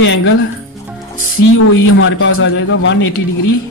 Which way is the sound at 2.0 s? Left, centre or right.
Left.